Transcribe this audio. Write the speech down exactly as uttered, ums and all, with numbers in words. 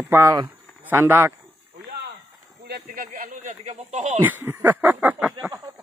Kapal sandak. Oh ya, kulihat tiga anu ya, tiga botol.